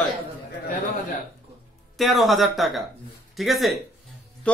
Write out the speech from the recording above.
13,000 টাকা, ঠিক আছে। তো।